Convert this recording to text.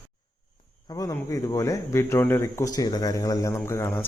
അപ്പോൾ നമുക്ക് ഇതുപോലെ വിഡ്രോന്റെ റിക്വസ്റ്റ് ചെയ്ത കാര്യങ്ങളെല്ലാം നമുക്ക് കാണാൻ.